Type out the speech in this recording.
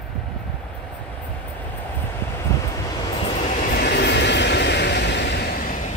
(no speech)